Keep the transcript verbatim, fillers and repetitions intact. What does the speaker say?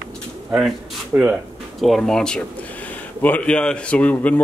All right, look at that. It's a lot of monster. But yeah, so we've been